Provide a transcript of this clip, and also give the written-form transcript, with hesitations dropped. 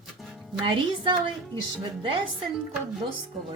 Нарізали і швидесенько до сковорідки.